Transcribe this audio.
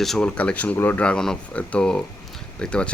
যে সকল কালেকশনগুলো ড্রাগন তো দেখতে পাচ্ছেন।